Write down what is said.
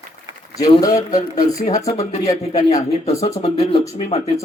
जेवढं नरसिंहाचं मंदिर या ठिकाणी आहे, तसंच मंदिर लक्ष्मी मातेचं.